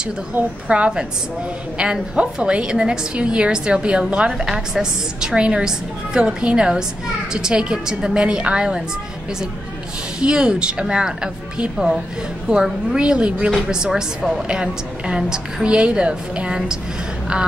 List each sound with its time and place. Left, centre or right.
0.0 s a woman's voice: right
10.2 s a woman's voice: centre